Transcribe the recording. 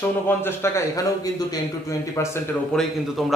149 টাকা। এখানেও কিন্তু 10 to 20%-এর ওপরেই কিন্তু তোমরা।